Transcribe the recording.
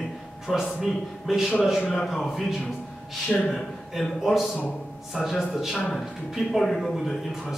Trust me, make sure that you like our videos, share them, and also suggest the channel to people you know with the interest.